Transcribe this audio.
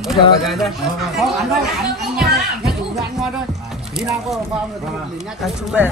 Không, ăn thôi, ăn nhà chủ ăn ngon thôi. Khi nào có vào người thì đến nhà. Chú.